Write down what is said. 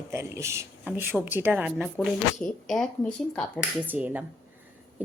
45। আমি সবজিটা রান্না করে রেখে এক মেশিন কাপড় কেচে এলাম।